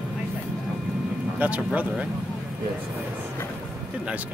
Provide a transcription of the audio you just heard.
That's her brother, right? Yes. He's a nice guy.